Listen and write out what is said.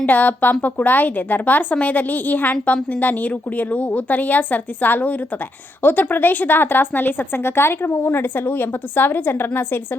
Pump ಕೂಡ ಇದೆ. ದರ್ಬಾರ್ ಸಮಯದಲ್ಲಿ ಈ ಹ್ಯಾಂಡ್ ಪಂಪ್ನಿಂದ ನೀರು ಕುಡಿಯಲು ಉತ್ತರೆಯ ಸರತಿ ಸಾಲು ಇರುತ್ತದೆ. ಉತ್ತರ ಪ್ರದೇಶದ ಹತ್ರಾಸ್ನಲ್ಲಿ ಸತ್ಸಂಗ ಕಾರ್ಯಕ್ರಮವು ನಡೆಸಲು 80,000 ಜನರನ್ನ ಸೇರಿಸಲು.